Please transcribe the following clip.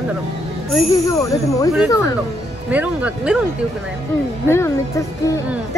なんだろう。美味しそう。だってもう美味しそうやもん。メロンってよくない？うん、メロンめっちゃ好き。うん。